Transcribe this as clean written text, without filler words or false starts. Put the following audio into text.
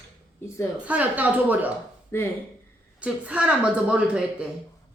있어요. 4 여기다가 줘버려. 네. 즉 4랑 먼저 뭐를 더했대?